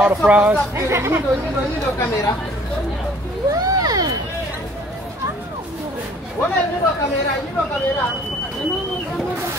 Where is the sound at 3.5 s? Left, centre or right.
Right.